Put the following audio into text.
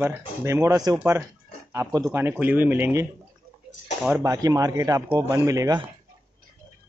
पर भीमगोड़ा से ऊपर आपको दुकानें खुली हुई मिलेंगी और बाकी मार्केट आपको बंद मिलेगा।